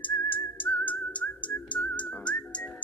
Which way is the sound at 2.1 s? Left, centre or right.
Left.